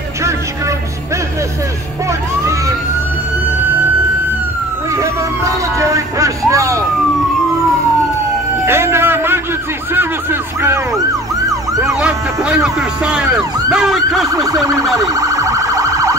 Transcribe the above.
Church groups, businesses, sports teams. We have our military personnel and our emergency services crew who love to play with their sirens. Merry Christmas, everybody!